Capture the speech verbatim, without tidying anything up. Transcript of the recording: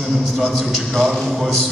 Demonstracije u Čikagu koje su